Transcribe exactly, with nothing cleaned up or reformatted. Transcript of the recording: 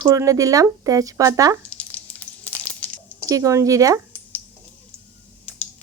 ফোড়নে দিলাম তেজপাতা, চিকন জিরা।